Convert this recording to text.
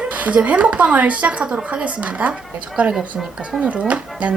이제 회먹방을 시작하도록 하겠습니다. 젓가락이 없으니까 손으로. 난.